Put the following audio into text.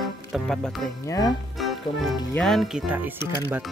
tempat baterainya, kemudian kita isikan